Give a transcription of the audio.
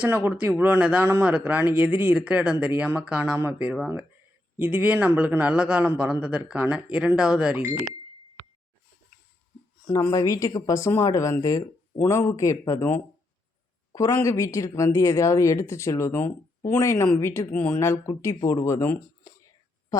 பிரச்சனை கொடுத்து இவ்வளோ நிதானமாக இருக்கிறான்னு எதிரி இருக்கிற இடம் தெரியாமல் காணாமல் போயிடுவாங்க. இதுவே நம்மளுக்கு நல்ல காலம் பிறந்ததற்கான இரண்டாவது அறிகுறி. நம்ம வீட்டுக்கு பசுமாடு வந்து உணவு கேட்பதும், குரங்கு வீட்டிற்கு வந்து எதாவது எடுத்து செல்வதும், பூனை நம் வீட்டுக்கு முன்னால் குட்டி போடுவதும்.